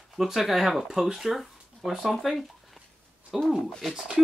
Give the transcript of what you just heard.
Looks like I have a poster or something. Ooh, it's two.